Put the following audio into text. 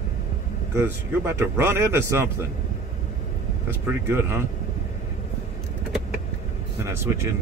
Because you're about to run into something. That's pretty good, huh? Then I switch in.